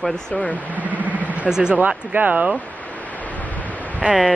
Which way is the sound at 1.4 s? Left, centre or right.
Centre.